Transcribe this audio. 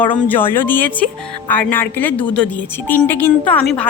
গরম জলও দিয়েছি আর নারকেলের দুধও দিয়েছি। তিনটে কিন্তু আমি ভালো।